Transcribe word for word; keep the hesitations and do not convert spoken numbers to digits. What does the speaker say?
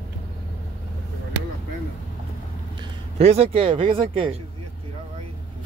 Porque valió la pena. Fíjese que, fíjese que. Pinches días tirado ahí.